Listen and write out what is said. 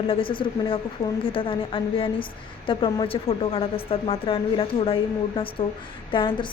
लगेचच रुक्मिणी काकू फोन घेतात आणि अन्वी आणि त्या प्रमोदचे फोटो काढत असतात. मात्र अन्वीला थोडाही मूड नसतो. त्यानंतर.